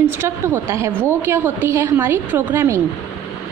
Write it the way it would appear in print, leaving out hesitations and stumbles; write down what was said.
Instruct होता है वो क्या होती है हमारी प्रोग्रामिंग।